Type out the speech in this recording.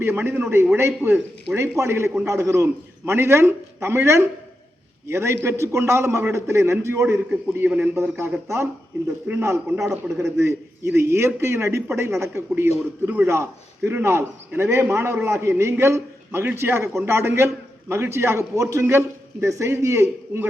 மனிதனுடைய உழைப்பு, உழைப்பாளிகளை கொண்டாடுகிறோம். மனிதன், தமிழன் எதை பெற்றுக்கொண்டாலும் அவரிடத்திலே நன்றியோடு இருக்கக்கூடியவன் என்பதற்காகத்தான் இந்த திருநாள் கொண்டாடப்படுகிறது. இது இயற்கையின் அடிப்படையில் நடக்கக்கூடிய ஒரு திருவிழா, திருநாள். எனவே மாணவர்களாகிய நீங்கள் மகிழ்ச்சியாக கொண்டாடுங்கள், மகிழ்ச்சியாக போற்றுங்கள். இந்த செய்தியை உங்கள்